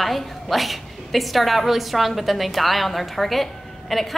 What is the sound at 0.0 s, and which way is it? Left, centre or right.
Speech, centre.